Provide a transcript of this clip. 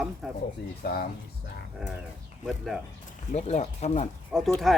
ครับ 643 3 เออหมดแล้ว เม็ดแล้วทำนั่น เอาตัวท้าย